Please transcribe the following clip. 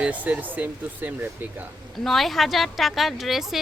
ড্রেসের same to same replica. 9000 টাকার ড্রেসের।